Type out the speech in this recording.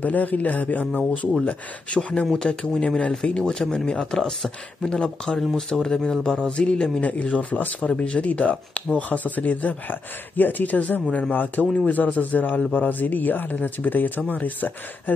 بلاغ لها بأن وصول شحنة متكونة من 2800 رأس من الأبقار المستوردة من البرازيل إلى ميناء الجرف الأصفر بالجديدة مخصصة للذبح يأتي تزامنا مع كون وزارة الزراعة البرازيلية أعلنت بداية مارس.